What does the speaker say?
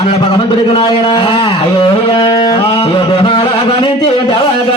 భగవంతుడికి నాయన అయ్యో అయ్యో దేవాల గణించి.